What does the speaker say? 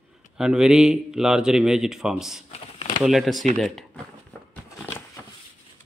and very larger image it forms. So let us see that.